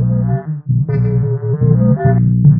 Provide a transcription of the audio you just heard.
(no speech)